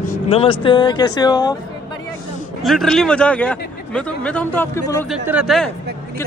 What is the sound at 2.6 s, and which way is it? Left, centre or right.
A man's voice, centre.